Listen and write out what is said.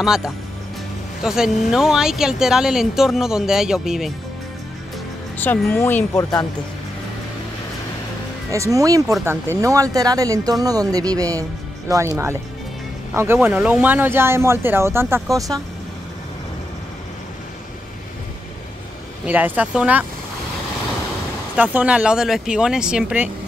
Mata. Entonces no hay que alterar el entorno donde ellos viven. Eso es muy importante. Es muy importante no alterar el entorno donde viven los animales. Aunque bueno, los humanos ya hemos alterado tantas cosas. Mira, esta zona al lado de los espigones siempre